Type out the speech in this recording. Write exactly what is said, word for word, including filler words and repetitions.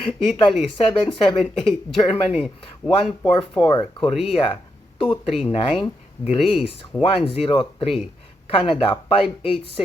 Italy, seven seven eight. Germany, one four four. Korea, two three nine. Greece, one zero three. Canada, five eight six.